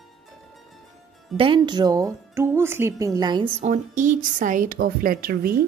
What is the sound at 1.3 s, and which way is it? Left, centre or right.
Speech, centre.